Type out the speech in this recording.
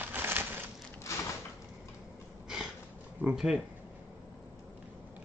Okay.